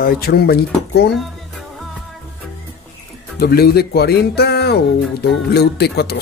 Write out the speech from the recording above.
Echar un bañito con WD-40 o WT.